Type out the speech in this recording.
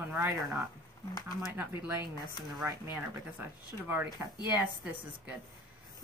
Right or not. I might not be laying this in the right manner because I should have already cut. Yes, this is good.